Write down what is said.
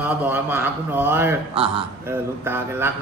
บอกมาหากูหน่อย อ่าฮะ หลวงตาแกรัก